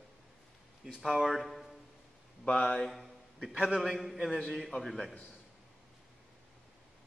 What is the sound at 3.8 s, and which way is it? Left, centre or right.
Speech, centre.